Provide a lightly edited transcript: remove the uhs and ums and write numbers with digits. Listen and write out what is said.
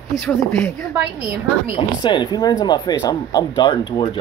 He's really big. You're going to bite me and hurt me. I'm just saying, if he lands on my face, I'm darting towards you.